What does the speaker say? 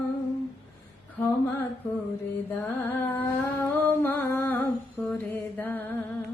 ক্ষমা করে দাও, মাফ করে দাও।